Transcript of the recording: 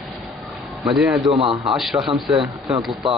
مدينة دوما 10/5/2013.